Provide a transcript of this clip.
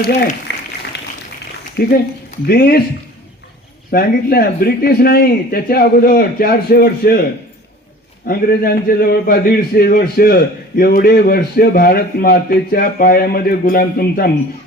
आहे. ठीक आहे. देश सांगितलं, ब्रिटिश नाही, त्याच्या अगोदर 400 वर्ष, अंग्रेजांचे जवळपास 150 वर्ष, एवढे वर्ष भारत मातेच्या पायामध्ये गुलाम. तुमचा.